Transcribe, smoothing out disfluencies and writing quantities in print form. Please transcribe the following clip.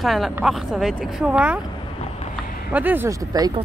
Waarschijnlijk achter, weet ik veel waar. Maar dit is dus de Pekel.